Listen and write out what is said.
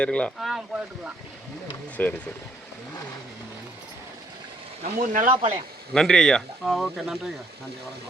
சரிங்களா? போயிட்டுக்கலாம். சரி சரி. நம்ம ஊர் நல்லாப்பாளையம். நன்றி ஐயா. ஓகே, நன்றிங்க. நன்றி, வணக்கம்.